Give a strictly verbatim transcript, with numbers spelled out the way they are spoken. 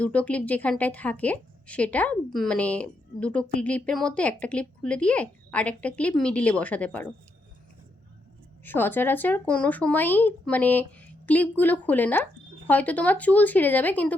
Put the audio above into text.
দুটো ক্লিপ যেখানটায় থাকে সেটা মানে দুটো ক্লিপের মধ্যে একটা ক্লিপ খুলে দিয়ে আর একটা ক্লিপ মিডিলে বসাতে পারো। সচরাচর কোনো সময়ই মানে ক্লিপগুলো খোলে না, হয়তো তোমার চুল ছিঁড়ে যাবে কিন্তু।